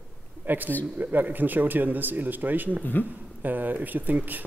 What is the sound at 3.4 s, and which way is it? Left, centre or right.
A man's voice, right.